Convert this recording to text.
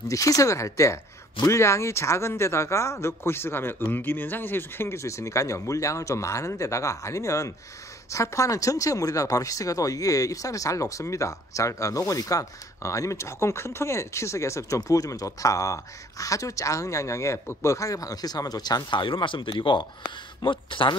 이제 희석을 할 때 물량이 작은 데다가 넣고 희석하면 응김 현상이 생길 수 있으니까요. 물량을 좀 많은 데다가 아니면 살포하는 전체 물에다가 바로 희석해도 이게 잎사귀 잘 녹습니다. 잘 녹으니까 아니면 조금 큰 통에 희석해서 좀 부어주면 좋다. 아주 작은 양량에 뻑뻑하게 희석하면 좋지 않다. 이런 말씀 드리고, 뭐 다른.